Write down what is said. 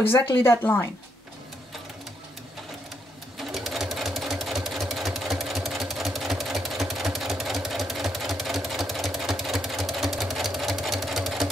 Exactly that line.